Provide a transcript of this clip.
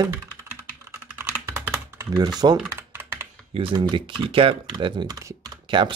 Beautiful. Using the keycap, let me cap.